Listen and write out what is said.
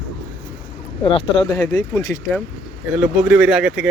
রাস্তাটাও দেখাই দিই কোন সিস্টেম। এটা হলো বগরিবাড়ি আগে থেকে।